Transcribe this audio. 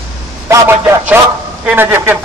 Támadják csak, én egyébként.